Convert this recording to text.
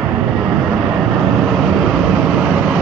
(no speech)